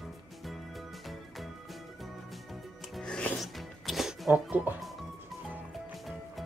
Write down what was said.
あっこ。